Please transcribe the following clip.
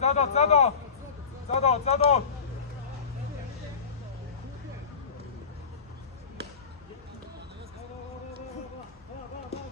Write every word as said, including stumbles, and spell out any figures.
צדוק, צדוק! צדוק, צדוק!